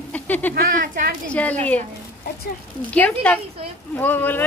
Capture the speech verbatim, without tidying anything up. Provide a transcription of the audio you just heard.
हाँ चार दिन। चलिए अच्छा गिफ्ट वो बोल रहे।